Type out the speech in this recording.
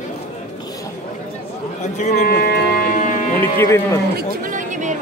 Qanchaga bermoqchi? 12 ga bermabdi. 12 millionga.